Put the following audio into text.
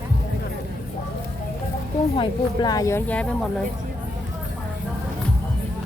กุ้งหอยปูปลาเยอะแยะไปหมดเลย